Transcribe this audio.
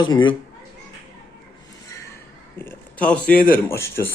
Yazmıyor. Tavsiye ederim açıkçası.